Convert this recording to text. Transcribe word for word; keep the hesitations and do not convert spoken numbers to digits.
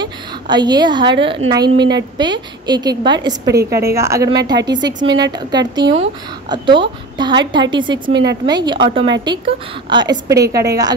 ये हर nine minute पे एक एक बार स्प्रे करेगा। अगर मैं thirty six minute करती हूँ तो हर thirty six minute में ये ऑटोमेटिक स्प्रे करेगा।